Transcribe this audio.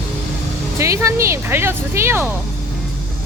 주의사님 달려주세요.